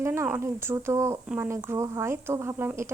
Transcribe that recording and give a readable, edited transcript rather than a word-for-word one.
না অনেক দ্রুত মানে গ্রো হয়। তো ভাবলাম এটা।